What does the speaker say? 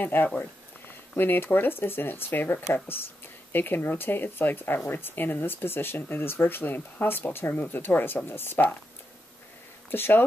And outward. When a tortoise is in its favorite crevice, it can rotate its legs outwards, and in this position it is virtually impossible to remove the tortoise from this spot. The shallow